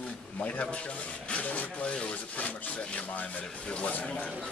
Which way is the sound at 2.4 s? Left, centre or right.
Left.